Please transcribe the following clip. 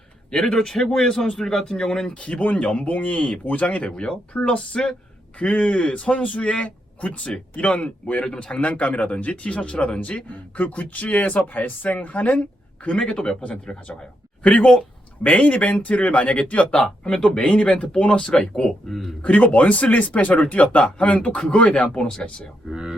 예를 들어 최고의 선수들 같은 경우는 기본 연봉이 보장이 되고요. 플러스 그 선수의 굿즈, 이런 뭐 예를 들면 장난감이라든지 티셔츠라든지 그 굿즈에서 발생하는 금액의 또 몇 퍼센트를 가져가요. 그리고 main event를 만약에 뛰었다 하면 또 main event 보너스가 있고 그리고 monthly special을 뛰었다 하면 또 그거에 대한 보너스가 있어요.